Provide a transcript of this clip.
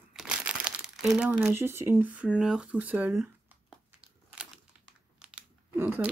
Et là, on a juste une fleur tout seul. Non, ça va.